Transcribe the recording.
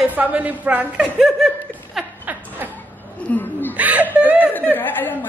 A family prank.